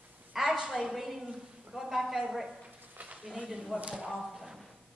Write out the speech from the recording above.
Actually, reading, going back over it, you need to do it more often.